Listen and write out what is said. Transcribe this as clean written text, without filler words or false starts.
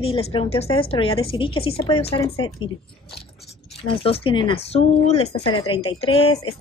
Y les pregunté a ustedes, pero ya decidí que sí se puede usar en set. Miren. Las dos tienen azul. Esta sale a 33, esta